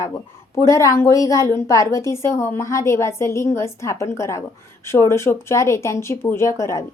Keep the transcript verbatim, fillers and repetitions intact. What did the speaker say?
पुढं रांगोळी घालून पार्वतीसह महादेवाचं लिंग स्थापन करावं. षोडशोपचारे त्यांची पूजा करावी.